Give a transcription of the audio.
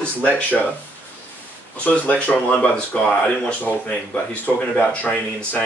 I saw this lecture online by this guy. I didn't watch the whole thing, but he's talking about training and saying.